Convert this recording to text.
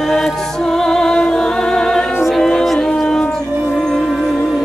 That's all I will do.